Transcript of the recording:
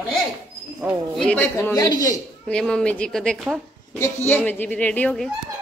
ओ ये देखो मम्मी, ये मम्मी जी को देखो, देखिए मम्मी जी भी रेडी हो गए।